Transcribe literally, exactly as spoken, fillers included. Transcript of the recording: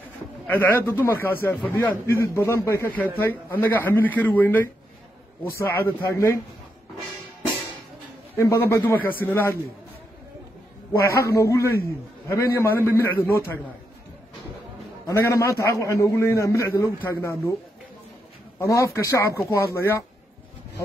Cadceedda dumarkaasi ay fadhiyaan dhidid badan bay ka keentay, annagaa xamili kari weynay oo saacada taagnayn. In badan bay dumarkaasi nala hadlayeen. Waxay xaq noogu leeyihiin habeen iyo maalin bay milicda noo taagnaayeen, annagana maanta xaq waxay noogu leeyihin inaan milicda lagu taagnaano. Anoo afka shacabka ku hadlaya.